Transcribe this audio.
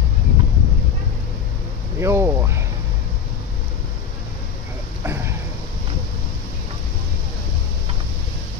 Joo.